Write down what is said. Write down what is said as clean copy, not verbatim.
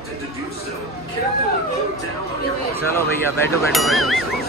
चलो भैया बैठो बैठो बैठो।